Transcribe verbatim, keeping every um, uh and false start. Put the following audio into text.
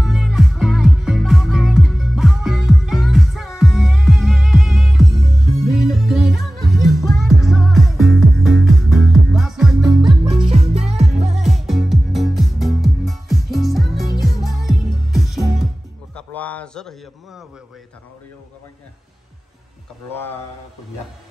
Lạc loài bao anh, bao anh đã say. Vì nụ cười đó ngỡ như quen rồi, và rồi từng bước bước trong tuyệt vời, hình dáng ấy như mây. Một cặp loa rất là hiếm về về Thắng Audio các bác nhé. Cặp loa của Nhật.